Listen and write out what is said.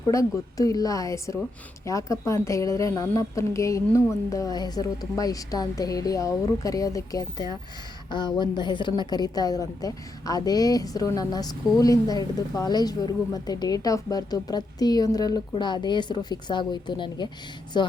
ಕೂಡ ಗೊತ್ತೂ ಇಲ್ಲ ಆ ಹೆಸರು. ಯಾಕಪ್ಪ ಅಂತ ಹೇಳಿದ್ರೆ, ನನ್ನಪ್ಪನಿಗೆ ಇನ್ನೂ ಒಂದು ಹೆಸರು ತುಂಬ ಇಷ್ಟ ಅಂತ ಹೇಳಿ ಅವರು ಕರೆಯೋದಕ್ಕೆ ಅಂತ ಒಂದು ಹೆಸರನ್ನು ಕರೀತಾ ಇದ್ರಂತೆ. ಅದೇ ಹೆಸರು ನನ್ನ ಸ್ಕೂಲಿಂದ ಹಿಡಿದು ಕಾಲೇಜ್ವರೆಗೂ ಮತ್ತು date of birth ಪ್ರತಿಯೊಂದರಲ್ಲೂ ಕೂಡ ಅದೇ ಹೆಸರು ಫಿಕ್ಸ್ ಆಗೋಯಿತು ನನಗೆ. ಸೊ.